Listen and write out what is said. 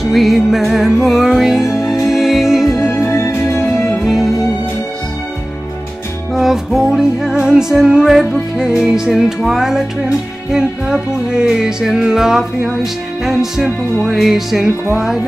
Sweet memories of holding hands and red bouquets, in twilight trimmed in purple haze, in laughing eyes and simple ways, in quiet.